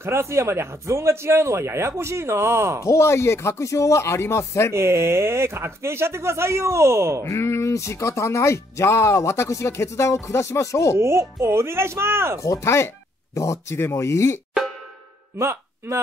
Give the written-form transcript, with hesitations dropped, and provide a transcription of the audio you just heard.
烏山で発音が違うのはややこしいな。とはいえ確証はありません。確定しちゃってくださいよ。仕方ない。じゃあ私が決断を下しましょう。お願いします。答え、どっちでもいい。ま。